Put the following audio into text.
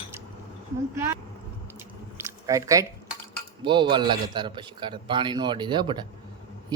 કાઢ કાઢ, બહુ વાર લાગે તારે પછી, કાઢે પાણી નો અડી જાય બેટા.